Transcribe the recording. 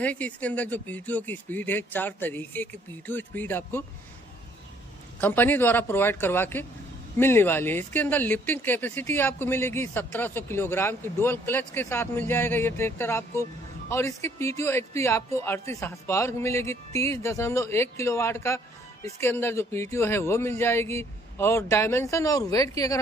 है कि इसके अंदर जो पीटीओ की स्पीड है, चार तरीके की पीटीओ स्पीड आपको कंपनी द्वारा प्रोवाइड करवा के मिलने वाली है। इसके अंदर लिफ्टिंग कैपेसिटी आपको मिलेगी 1700 किलोग्राम की, डुअल क्लच के साथ मिल जाएगा ये ट्रैक्टर आपको। और इसकी पीटीओ एचपी आपको 38 हॉर्स पावर की मिलेगी, 30.1 किलोवाट का इसके अंदर जो पीटीओ है वो मिल जाएगी। और डायमेंशन और वेट की अगर